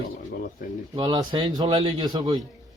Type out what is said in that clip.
গলা চেইন চলাই লই গেছো কই।